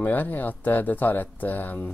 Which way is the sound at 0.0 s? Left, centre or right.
Left.